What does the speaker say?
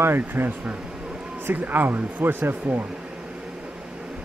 Wire transfer. 6 hours before set form.